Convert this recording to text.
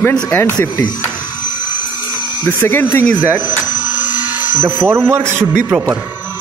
And safety. The second thing is that the formworks should be proper.